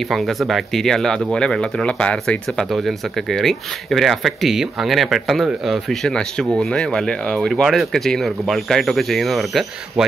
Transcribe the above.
Fungus, bacteria അല്ല അതുപോലെ വെള്ളത്തിലുള്ള parasites, pathogens ഒക്കെ കയറി ഇവരെ അഫക്റ്റ് ചെയ്യും. അങ്ങനെ പെട്ടെന്ന് ഫിഷ് നശിച്ചു പോകുന്ന ഒരുപാടൊക്കെ ചെയ്യുന്നവർക്ക്, ബൾക്കായിട്ടൊക്കെ ചെയ്യുന്നവർക്ക്.